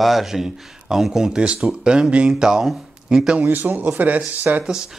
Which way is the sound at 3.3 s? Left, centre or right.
Right.